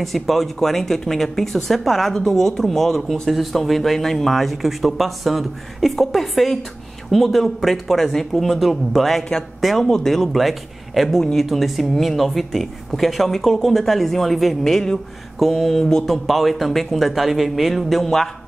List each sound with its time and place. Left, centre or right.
0.0 s speech: centre